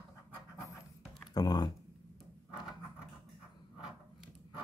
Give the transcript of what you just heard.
Come on.